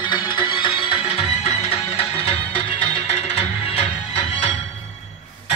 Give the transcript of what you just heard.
(no speech)